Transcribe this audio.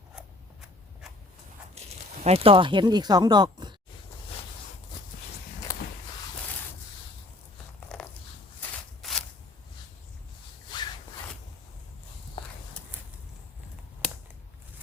ไปต่อเห็นอีกสองดอก